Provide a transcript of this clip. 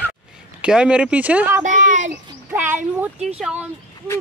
क्या है मेरे पीछे? बैल, बैल मोटी शाम।